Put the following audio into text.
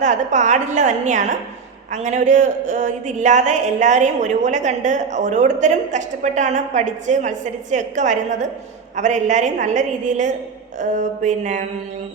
അത് പാടില്ല തന്നെയാണ്. അങ്ങനെ ഒരു ഇതില്ലാതെ എല്ലാവരെയും ഒരുപോലെ കണ്ട് ഓരോരുത്തരും കഷ്ടപ്പെട്ടാണ് പഠിച്ച് മത്സരിച്ച് ഒക്കെ വരുന്നത്. അവരെല്ലാവരെയും നല്ല രീതിയിൽ പിന്നെ.